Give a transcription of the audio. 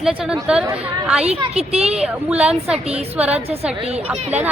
नंतर आई किती मुलांसाठी, स्वराज्यासाठी आपल्या.